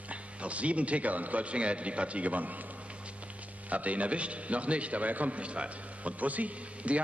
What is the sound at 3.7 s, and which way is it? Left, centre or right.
A man's voice, right.